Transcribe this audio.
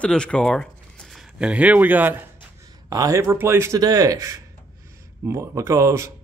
To this car, and here we got, I have replaced the dash because